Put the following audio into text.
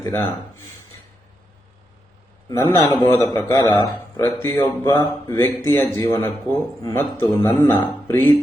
ನನ್ನ ಅನುಭವದ ಪ್ರಕಾರ ಪ್ರತಿಯೊಬ್ಬ ವ್ಯಕ್ತಿಯ ಜೀವನಕ್ಕೂ ಮತ್ತು ನನ್ನ ಪ್ರೀತಿ.